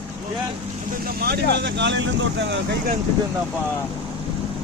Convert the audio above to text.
ஏன் இந்த மாடி மேல தான் காலையில இருந்து ஒருத்தங்க கை காமிச்சிட்டு இருந்தாப்பா.